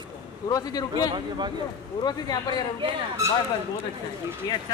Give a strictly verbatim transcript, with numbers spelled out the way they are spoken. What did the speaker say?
उर्वशी जी रुकिए, उर्वशी जी यहाँ पर यार रुकिए ना, बस बस बहुत अच्छा है ये अच्छा।